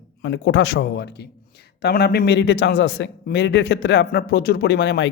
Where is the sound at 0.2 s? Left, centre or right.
Left.